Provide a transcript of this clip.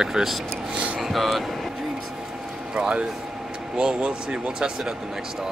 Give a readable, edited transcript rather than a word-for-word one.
Breakfast. Oh God. Dreams. Bro, we'll see. We'll test it at the next stop.